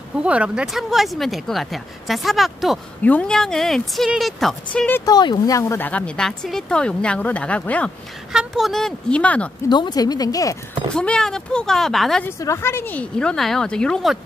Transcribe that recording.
그거 여러분들 참고하시면 될 것 같아요. 자, 사박토 용량은 7리터, 7리터 용량으로 나갑니다. 7리터 용량으로 나가고요. 한 포는 2만원. 너무 재밌는 게 구매하는 포가 많아질수록 할인이 일어나요. 이런 거.